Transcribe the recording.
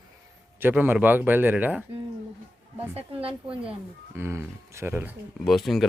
చెప్పే మరి, బాగా బయలుదేరాడా? బస్ ఎక్కగానే ఫోన్ చేయండి. సరేలే, బస్సు ఇంకా.